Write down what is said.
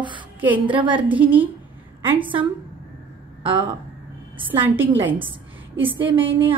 Kendravardhini and some slanting lines. इसलिए मैंने